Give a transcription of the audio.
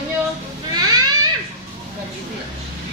Bukan gitu ya.